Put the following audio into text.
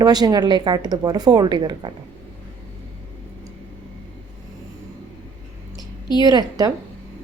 വശങ്ങളിലേക്കായിട്ട് ഇതുപോലെ ഫോൾഡ് ചെയ്തെടുക്കാം കേട്ടോ. ഈ ഒരു അറ്റം.